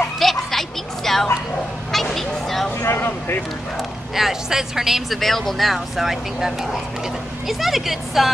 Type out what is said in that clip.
Fixed, I think so. I think so. You have it on the paper. Yeah, she says her name's available now, so I think that means it's pretty good. Is that a good sign?